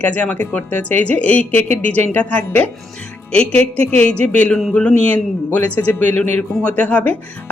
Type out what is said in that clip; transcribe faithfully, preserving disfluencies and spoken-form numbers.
কাজে আমাকে করতে হচ্ছে। এই যে এই কেকের ডিজাইনটা থাকবে। এই কেক থেকে এই যে বেলুনগুলো নিয়ে বলেছে যে বেলুন এরকম হতে হবে।